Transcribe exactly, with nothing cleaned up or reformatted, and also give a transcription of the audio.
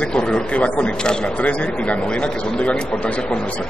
Corredor que va a conectar la trece y la novena, que son de gran importancia con nuestra